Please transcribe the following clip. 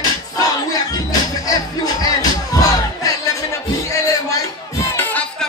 Song we are killing for FUN. Tell them in a PLAY. After.